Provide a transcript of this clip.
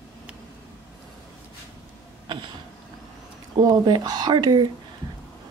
A little bit harder.